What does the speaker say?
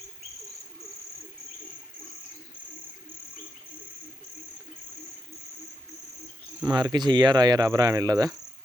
Mark ചെയ്യാറായ റബ്ബറാണുള്ളത്.